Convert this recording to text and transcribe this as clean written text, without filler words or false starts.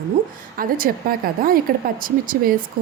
అదే చెప్పా కదా, ఇక్కడ పచ్చిమిర్చి వేసుకో.